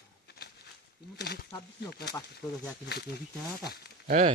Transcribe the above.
E muita gente sabe disso não, que vai passar todas aqui nunca tinha visto nada. É.